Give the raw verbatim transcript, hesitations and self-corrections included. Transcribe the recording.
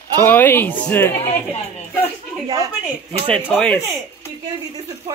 Toys. Yeah. Open it. You said toys. Open it. He's gonna be disappointed.